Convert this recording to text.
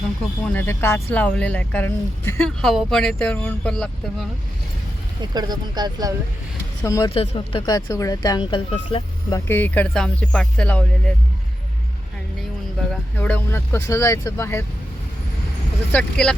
पण खूप ऊन आहे. ते काच लावलेलं आहे, कारण हवा पण येते, ऊन पण लागतं म्हणून. इकडचं पण काच लावलं, समोरचंच फक्त काच उघडं त्या अंकल कसला, बाकी इकडचं आमचे पाठचं लावलेले आहेत. आणि ऊन बघा, एवढ्या उन्हात कसं जायचं बाहेर, असं चटकेला.